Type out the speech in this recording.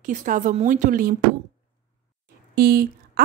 que estava muito limpo, e